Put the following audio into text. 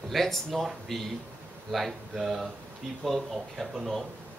Let's not be like the people of Capernaum.